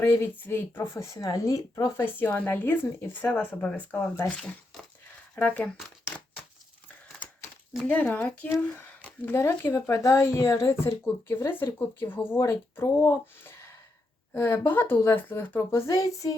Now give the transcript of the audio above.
Проявіть свій професіоналізм, і все у вас обов'язково вдасться. Раки. Для раків випадає рицарь кубків. Рицарь кубків говорить про багато улесливих пропозицій.